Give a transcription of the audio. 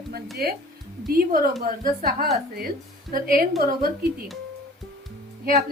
म्हणजे डी बरोबर जर 6 असेल तर एन बरोबर किती हे आपल्याला.